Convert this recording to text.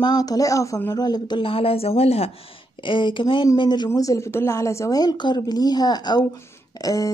مع طليقها، فمن الرؤى اللي بتدل على زوالها. كمان من الرموز اللي بتدل على زوال كرب ليها أو.